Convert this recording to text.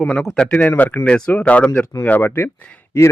మనకు 39 working days రావడం జరుగుతుంది. కాబట్టి ఈ